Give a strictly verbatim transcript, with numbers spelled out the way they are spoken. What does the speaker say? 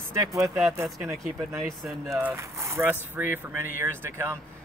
Stick with that. That's gonna keep it nice and uh, rust free for many years to come.